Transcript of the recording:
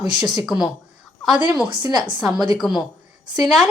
വിശ്വസിക്കുമോ? അതിന് മുഹ്സിന സമ്മതിക്കുമോ? സിനാൻ?